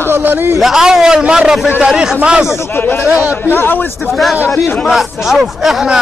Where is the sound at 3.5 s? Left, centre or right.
Left.